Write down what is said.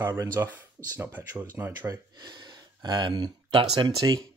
Car runs off. It's not petrol, it's nitro. That's empty.